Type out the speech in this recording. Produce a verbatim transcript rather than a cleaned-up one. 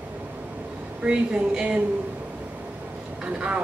Breathing in and out.